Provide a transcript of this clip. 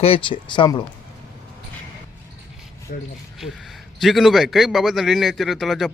કહે છે, સાંભળો. જી કનુભાઈ, કઈ બાબતને લઈને અત્યારે તળાજા?